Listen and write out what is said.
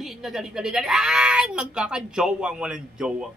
Na dali, dali, dali. Ay! Magkakajowang walang jowa.